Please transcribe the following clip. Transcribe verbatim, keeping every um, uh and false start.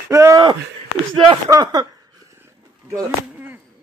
No! Stop! Got it.